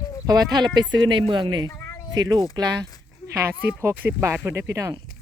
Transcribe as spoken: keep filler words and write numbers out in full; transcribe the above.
เพราะว่าถ้าเราไปซื้อในเมืองนี่สิลูกละห้าสิบหกสิบบาทพุ่นได้อพี่น้อง